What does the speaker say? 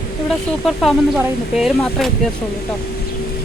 ഇവിടെ super farm എന്ന് പറയുന്നു, പേര് മാത്രമേ വ്യത്യാസമുള്ളൂ കേട്ടോ.